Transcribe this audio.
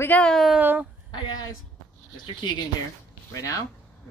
We go. Hi guys, Mr. Keegan here. Right now,